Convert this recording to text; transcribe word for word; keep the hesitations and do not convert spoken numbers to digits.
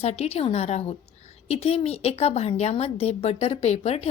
साठी ठेवणार आहोत. इथे मी एका भांड्यामध्ये बटर पेपर ठेव.